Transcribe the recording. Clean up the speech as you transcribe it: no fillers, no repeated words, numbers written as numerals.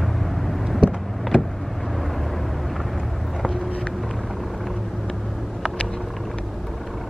(no speech)